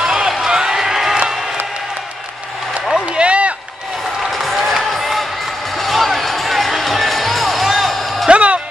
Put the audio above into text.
Oh yeah! Come on!